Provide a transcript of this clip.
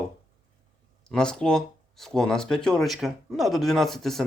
На скло. Скло у нас п'ятерочка, ну, до 12 см.